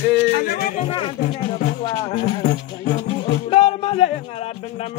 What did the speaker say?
Ane wa bonga ante ne da wa. Dor ma le ngara dindam.